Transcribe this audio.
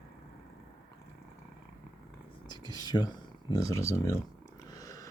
Тільки що не зрозуміло.